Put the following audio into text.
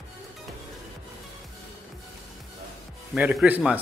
Merry Christmas.